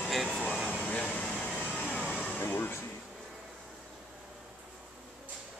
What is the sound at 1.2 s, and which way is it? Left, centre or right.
Air conditioning, centre.